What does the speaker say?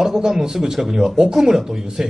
荒子観音すぐ近くには奥村という姓。